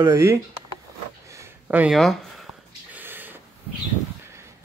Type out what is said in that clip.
Olha aí. Aí, ó.